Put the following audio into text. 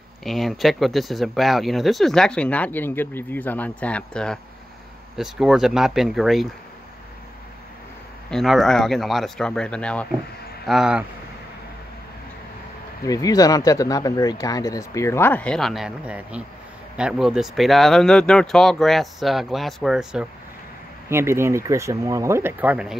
And check what this is about. You know, this is actually not getting good reviews on Untappd. The scores have not been great. And I'm getting a lot of strawberry vanilla. The reviews on Untappd have not been very kind to this beer. A lot of head on that. Look at that. That will dissipate. No tall grass glassware, so can't be Andy Christian Moreland. Look at that carbonation.